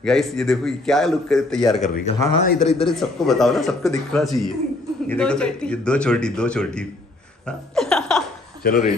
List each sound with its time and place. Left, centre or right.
0.0 s speech: centre
1.8 s a man's voice: centre
2.9 s speech: centre
7.4 s a sound: centre
8.6 s a man's voice: left